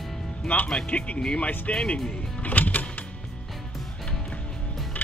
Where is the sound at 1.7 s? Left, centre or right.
Centre.